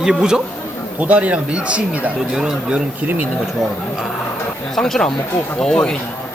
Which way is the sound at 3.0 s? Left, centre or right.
Right.